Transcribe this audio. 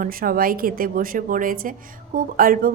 সবাই খেতে বসে পড়েছে। খুব অল্প।